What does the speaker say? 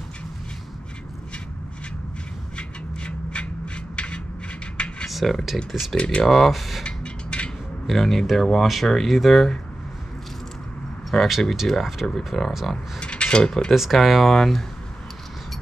So we take this baby off. We don't need their washer either. Or actually we do after we put ours on. So we put this guy on.